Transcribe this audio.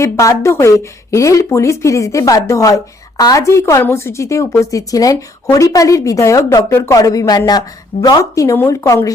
বাধ্য হয়ে rail police ফিরে যেতে বাধ্য হয়। আজ এই কর্মসূচিতে উপস্থিত ছিলেন হরিপালের বিধায়ক ডক্টর করবী মান্না, ব্লক তৃণমূল কংগ্রেস।